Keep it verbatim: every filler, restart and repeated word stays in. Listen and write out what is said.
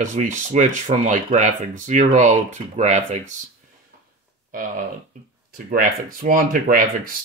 As we switch from like graphics zero to graphics uh, to graphics one to graphics.